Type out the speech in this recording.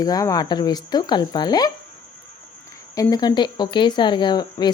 Water వేస్తూ కలపాలి. ఎందుకంటే ఒకేసారిగా.